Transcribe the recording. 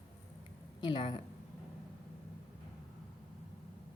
ఇలాగ.